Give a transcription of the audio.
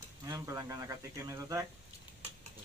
Ngayon pa lang ka nakatikim nito, Trek.